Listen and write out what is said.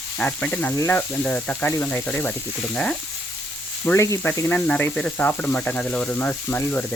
Add பண்ணிட்டு நல்லா அந்த தக்காளி வெங்காயத்தோடய வதக்கி கொடுங்க. முள்ளங்கி பார்த்திங்கன்னா நிறைய பேர் சாப்பிட மாட்டாங்க, அதில் ஒரு மாதிரி ஸ்மெல் வருது.